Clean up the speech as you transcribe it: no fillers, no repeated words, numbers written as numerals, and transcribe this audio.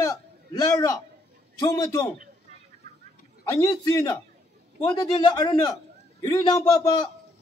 Lara, chomütong, anyi tsinü, koda dila arühnü, hiri lang papa.